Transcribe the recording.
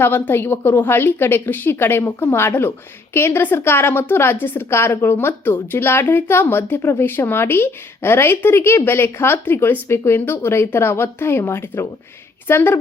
ವಿದ್ಯಾವಂತ ಯುವಕರು ಹಳ್ಳಿ ಕಡೆ ಕೃಷಿ ಕಡೆ ಮುಖ ಮಾಡಲು ಕೇಂದ್ರ ಸರ್ಕಾರ ಮತ್ತು ರಾಜ್ಯ ಸರ್ಕಾರಗಳು ಮತ್ತು ಜಿಲ್ಲಾಡಳಿತ ಮಧ್ಯಪ್ರವೇಶ ಮಾಡಿ ರೈತರಿಗೆ ಬೆಲೆ ಖಾತ್ರಿಗೊಳಿಸಬೇಕು ಎಂದು ರೈತರ ಒತ್ತಾಯ ಮಾಡಿದರು. ಈ ಸಂದರ್ಭ.